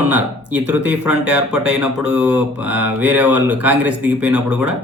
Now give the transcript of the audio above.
ఉన్నారు. ఈ తృతీయ ఫ్రంట్ ఏర్పాటు అయినప్పుడు వేరే వాళ్ళు కాంగ్రెస్ దిగిపోయినప్పుడు కూడా.